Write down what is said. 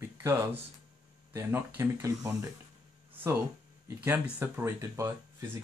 Because they are not chemically bonded. So it can be separated by physical.